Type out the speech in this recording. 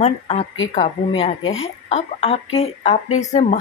मन आपके काबू में आ गया है। अब आपने इसे।